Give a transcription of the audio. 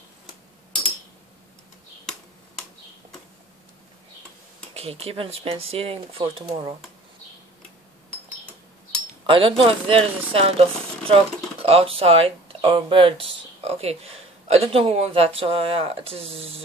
Okay, keep and spin sealing for tomorrow. I don't know if there is a sound of truck outside or birds. Okay, I don't know who won that, so yeah, it is.